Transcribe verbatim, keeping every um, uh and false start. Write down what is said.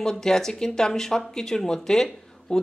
মধ্যে আছে, কিন্তু আমি সব কিছুর মধ্যে।